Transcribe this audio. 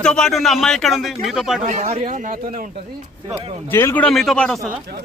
మీతో పాటు ఉన్న అమ్మాయి ఎక్కడ ఉంది? మీతో పాటు భార్య నాతోనే ఉంటది. జైలు కూడా మీతో పాటు వస్తుందా?